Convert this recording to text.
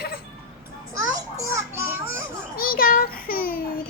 เอ้ยเกือบแล้วอ่ะ นี่ก็คือ